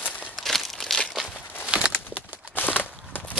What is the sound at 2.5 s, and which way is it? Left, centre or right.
Walk, left.